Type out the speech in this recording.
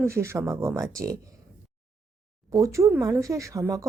মানুষের সমাগম আছে। প্রচুর মানুষের সমাগম।